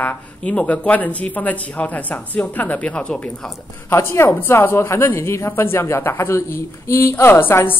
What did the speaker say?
你某个官能基放在几号碳上，是用碳的编号做编号的。好，既然我们知道说含碳碱基它分子量比较大，它就是1、1、2、3、